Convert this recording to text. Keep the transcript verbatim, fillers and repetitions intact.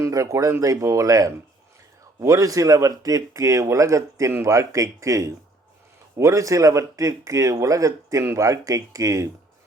குழந்தை போல ஒரு சிலவற்றிற்கு உலகத்தின் வாழ்க்கைக்கு, ஒரு சிலவற்றிற்கு உலகத்தின் வாழ்க்கைக்கு.